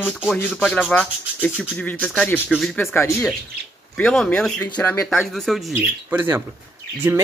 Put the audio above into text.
Muito corrido pra gravar esse tipo de vídeo de pescaria, porque o vídeo de pescaria, pelo menos você tem que tirar metade do seu dia. Por exemplo, de